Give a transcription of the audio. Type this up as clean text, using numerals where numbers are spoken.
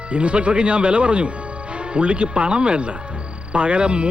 ഇൻസ്പെക്ടർക്ക് ഞാൻ വില പറഞ്ഞു. പുള്ളിക്ക് പണം വേണ്ട, പകരം.